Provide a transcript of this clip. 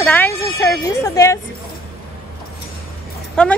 Traz um serviço desse. Como